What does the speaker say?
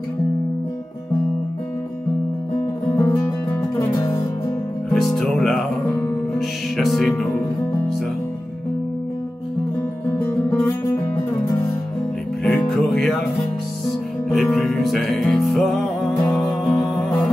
Restons là, chasser nos âmes, les plus coriaces, les plus infâmes.